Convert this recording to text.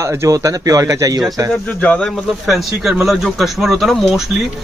जो होता है ना प्योर का चाहिए होता है। सर जो ज्यादा मतलब फैंसी मतलब जो कस्टमर होता है ना मोस्टली।